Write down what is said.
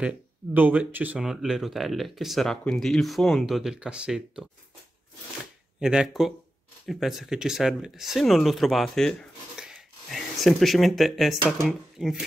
Dove ci sono le rotelle, che sarà quindi il fondo del cassetto. Ed ecco il pezzo che ci serve. Se non lo trovate, semplicemente è stato